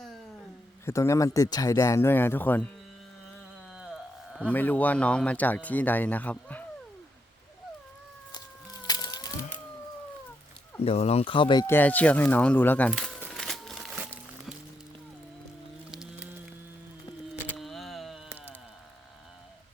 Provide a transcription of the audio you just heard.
คือตรงนี้มันติดชายแดนด้วยไงทุกคน ผมไม่รู้ว่าน้องมาจากที่ใดนะครับ เดี๋ยวลองเข้าไปแก้เชือกให้น้องดูแล้วกัน